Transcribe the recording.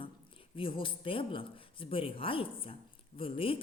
В його стеблах зберігається велика.